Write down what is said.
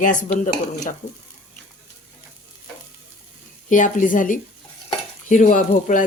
Gas बंद करून टाकू. ही आपली झाली हिरवा भोपळा.